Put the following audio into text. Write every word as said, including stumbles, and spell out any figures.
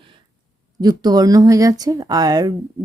যুক্তবর্ণ হয়ে যাচ্ছে। আর।